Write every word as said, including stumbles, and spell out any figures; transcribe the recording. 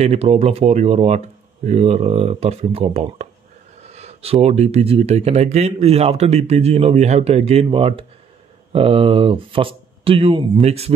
Any problem for your what your uh, perfume compound. So D P G we take, and again we after D P G, you know, we have to again what uh, first you mix.